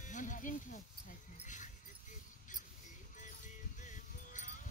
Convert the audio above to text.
तीन ठो।